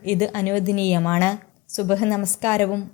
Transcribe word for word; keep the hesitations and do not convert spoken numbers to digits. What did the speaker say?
ഇത് അനുവദനീയമാണ്. സുബ്ഹ് നമസ്കാരവും.